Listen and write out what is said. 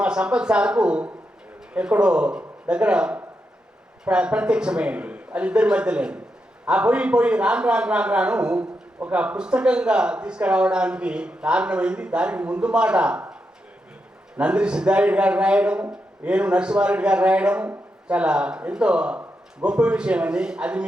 మా సంపత్ సార్కు ఎక్కడో దగ్గర ప్రత్యక్షమైంది, వాళ్ళిద్దరి మధ్యలో. ఆ పోయి పోయి రాను రాను రాను రాను ఒక పుస్తకంగా తీసుకురావడానికి కారణమైంది. దానికి ముందు మాట నందిని సిద్ధారెడ్డి గారు రాయడము, ఏను నరసింహారెడ్డి గారు రాయడము చాలా ఎంతో గొప్ప విషయం అండి. అది.